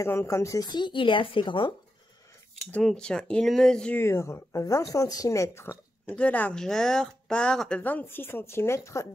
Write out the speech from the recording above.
Présente comme ceci, il est assez grand. Donc, il mesure 20 cm de largeur par 26 cm.